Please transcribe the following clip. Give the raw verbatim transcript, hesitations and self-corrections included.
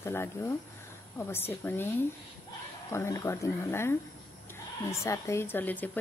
लाग्यो अवश्य पनि कमेन्ट गरिदिनु होला। साथै जसले चाहिँ।